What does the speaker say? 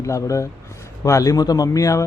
એટલે આપણે વાલીમાં તો મમ્મી આવે.